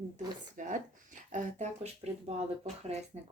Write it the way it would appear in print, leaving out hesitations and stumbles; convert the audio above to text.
До свят. Також придбали похресник.